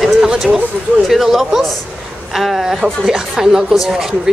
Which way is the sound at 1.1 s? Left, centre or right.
Centre.